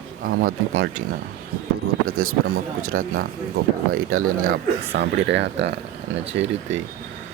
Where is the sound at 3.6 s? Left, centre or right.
Right.